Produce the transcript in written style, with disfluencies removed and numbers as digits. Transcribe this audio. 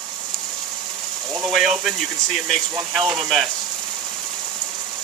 All the way open, you can see it makes one hell of a mess.